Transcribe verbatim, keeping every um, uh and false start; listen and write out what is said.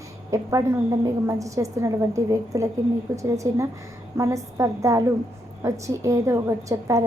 ఎప్పటి నుండో మీకు మంచి చేస్తున్నటువంటి వ్యక్తులకి మీకు చిన్న చిన్న మనస్పర్ధాలు వచ్చి ఏదో ఒకటి చెప్పారు.